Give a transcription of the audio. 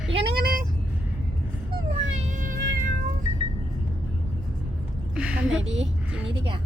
อีกอันหนึงอันหนึง อันไหนดี กินนี้ดีกว่า